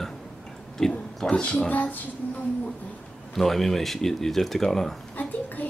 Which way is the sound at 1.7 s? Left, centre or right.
Left.